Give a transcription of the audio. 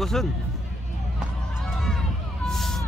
이곳은.